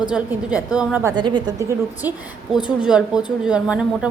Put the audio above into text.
জল, কিন্তু যত আমরা বাজারের ভেতর দিকে ঢুকছি প্রচুর জল, প্রচুর জল, মানে।